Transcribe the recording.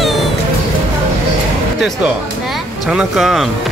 됐어. 네? 장난감.